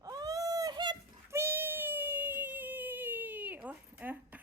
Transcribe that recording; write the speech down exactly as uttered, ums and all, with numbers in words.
โอ้ happy โอ้ยเออ